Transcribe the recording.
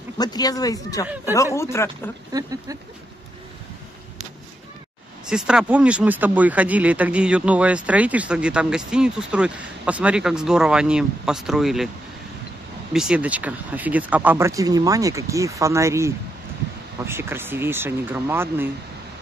Мы трезвые сейчас. Утро. Сестра, помнишь, мы с тобой ходили, это где идет новое строительство, где там гостиницу строят? Посмотри, как здорово они построили. Беседочка. Офигеть. Обрати внимание, какие фонари. Вообще красивейшие, они громадные.